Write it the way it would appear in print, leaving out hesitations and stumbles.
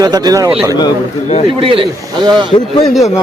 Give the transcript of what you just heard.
28-നാണ് കൊടുത്തത്.